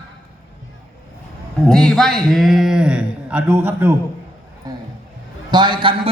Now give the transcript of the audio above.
ที่ไว้ โอเค เอาดูครับดู ต่อยกัน